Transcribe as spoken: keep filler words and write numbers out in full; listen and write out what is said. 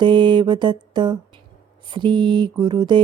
Datta, Shri Gurudev.